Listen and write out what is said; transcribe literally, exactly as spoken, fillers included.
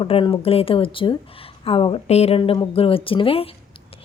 ఒకటి రెండు ముగ్గులు అయితే వచ్చు. ఆ ఒకటి రెండు ముగ్గులు వచ్చినవే.